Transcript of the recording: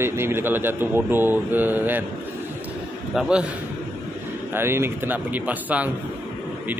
Ni bila kalau jatuh bodoh ke kan. Tak apa. Hari ni kita nak pergi pasang.